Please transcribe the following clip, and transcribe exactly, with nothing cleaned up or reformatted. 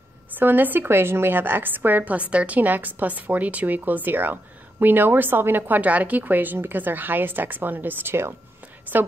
So in this equation, we have x squared plus thirteen x plus forty-two equals zero. We know we're solving a quadratic equation because our highest exponent is two. So